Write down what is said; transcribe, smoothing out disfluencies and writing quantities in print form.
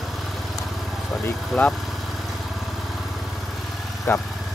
สวัสดีครับ กับ